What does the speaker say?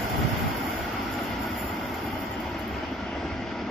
(no speech)